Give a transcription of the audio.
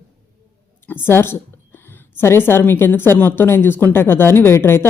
Sir సరే sir, మీకు ఎందుకు సార్, మొత్తం నేను చూసుకుంటా కదా అని వెయిటర్ అయితే.